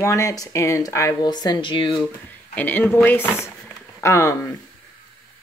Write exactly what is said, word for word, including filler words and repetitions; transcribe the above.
Want it, and I will send you an invoice. Um,